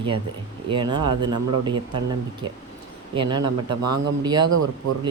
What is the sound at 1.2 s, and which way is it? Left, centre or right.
Speech, right.